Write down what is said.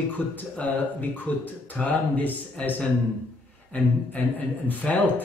We could term this as an felt.